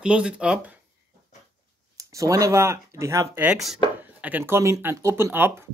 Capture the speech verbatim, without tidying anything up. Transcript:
Close it up. So whenever they have eggs, I can come in and open up.